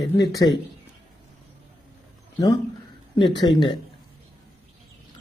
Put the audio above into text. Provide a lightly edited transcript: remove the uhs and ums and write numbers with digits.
နှစ်ထိတ်နော်နှစ်ထိတ်နဲ့။